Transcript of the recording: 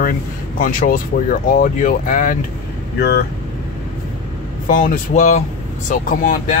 Controls for your audio and your phone as well. So come on down.